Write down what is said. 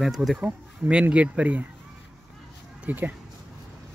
तो देखो main gate पर ही है, ठीक है।